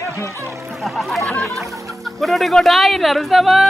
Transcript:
Kudu digodain harusnya mah.